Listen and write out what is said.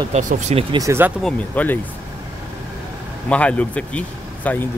Tá essa oficina aqui nesse exato momento, olha isso. Uma Hilux aqui, saindo.